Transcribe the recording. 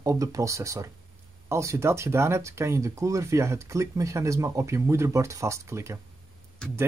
Op de processor. Als je dat gedaan hebt, kan je de koeler via het klikmechanisme op je moederbord vastklikken.